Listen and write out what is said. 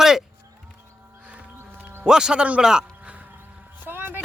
অসাধারণ বেড়া। সময়।